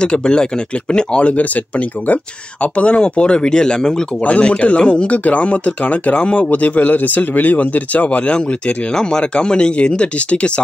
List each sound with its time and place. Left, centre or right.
0.0 s speech: left
1.3 s speech: left; by 4.0 s centre
4.2 s speech: left
8.3 s speech: left